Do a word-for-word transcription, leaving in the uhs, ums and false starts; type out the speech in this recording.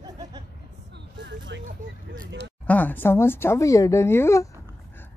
Ah, someone's chubbier than you.